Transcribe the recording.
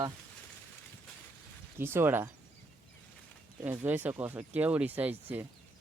ઘીસોડા તમે જોઈ શકો છો કેવડી સાઈઝ છે.